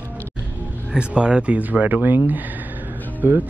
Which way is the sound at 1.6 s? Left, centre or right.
Right.